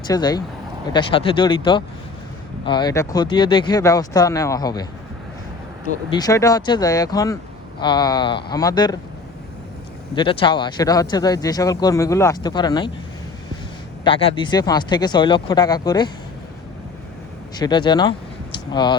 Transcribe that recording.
যাই এটার সাথে জড়িত, এটা খতিয়ে দেখে ব্যবস্থা নেওয়া হবে। তো বিষয়টা হচ্ছে যে এখন আমাদের যেটা চাওয়া সেটা হচ্ছে যে যে সকল কর্মীগুলো আসতে পারে নাই, টাকা দিছে 5 থেকে 6 লক্ষ টাকা করে, সেটা যেন।